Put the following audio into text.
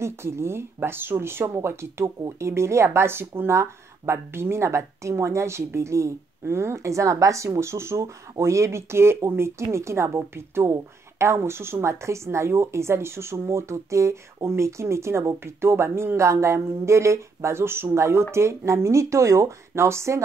Kilikili basolution moko ya kitoko. Ebele ya basi kuna babimi na batémoignage ebele. Eza na basi mosusu oyebi ke omekimeki na bahôpitaux, heure mosusu matrice na yo eza lisusu moto te, omekimeki na bahôpitaux, baminganga ya mindele bazosunga yo te. Na minute oyo na osenga.